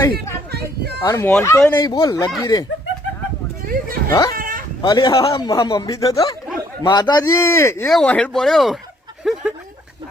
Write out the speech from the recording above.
અને મોનતોય નહીં, બોલ લગી રે. હા, અરે હા, મા મમ્મી તો માતાજી એ વહેર પડ્યો.